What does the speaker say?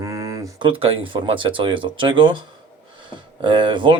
Krótka informacja, co jest od czego.